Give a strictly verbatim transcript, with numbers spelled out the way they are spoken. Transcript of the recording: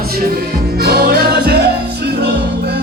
Ciebie, moja dziewczyno.